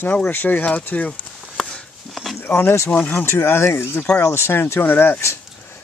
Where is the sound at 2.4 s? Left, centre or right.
Left.